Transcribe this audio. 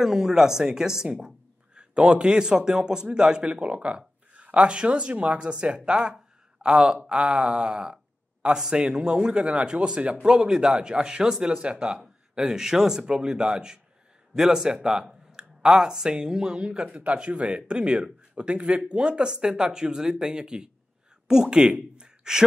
Número da senha aqui é 5. Então aqui só tem uma possibilidade para ele colocar. A chance de Marcos acertar a senha numa única alternativa, ou seja, a probabilidade, a chance dele acertar, né, gente? Chance, probabilidade dele acertar a senha em uma única tentativa é, primeiro, eu tenho que ver quantas tentativas ele tem aqui. Por quê?